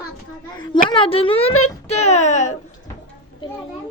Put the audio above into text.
Lan adını unuttum.